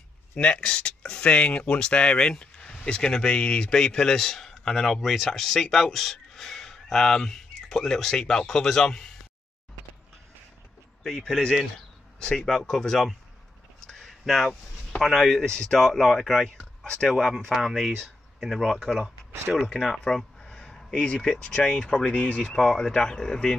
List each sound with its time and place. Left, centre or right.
0.4 s speech: centre
11.1 s speech: centre
13.8 s a sound: centre
15.1 s speech: centre
16.8 s speech: centre
17.1 s speech: centre
22.1 s speech: left
22.6 s speech: centre